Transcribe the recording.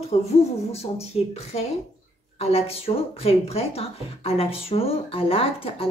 Vous, vous vous sentiez prêt à l'action, prêt ou prête, hein, à l'action, à l'acte, à